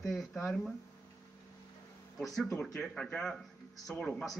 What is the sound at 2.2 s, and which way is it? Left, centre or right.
Speech, centre.